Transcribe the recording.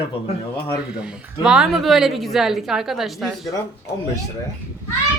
Yapalım ya harbiden bak. Var mı böyle bir güzellik arkadaşlar? 100 gram 15 liraya.